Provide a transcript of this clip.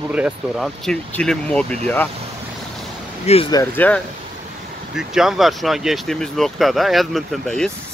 Restoran, Kilim Mobilya, yüzlerce dükkan var şu an geçtiğimiz noktada. Edmonton'dayız.